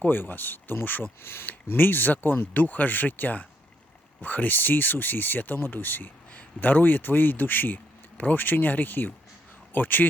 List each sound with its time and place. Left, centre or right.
0.0 s speech: left